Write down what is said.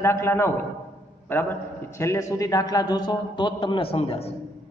દાખલા ના હોય, બરાબર? એ છેલ્લે સુધી દાખલા જોશો તો જ તમને સમજાશે.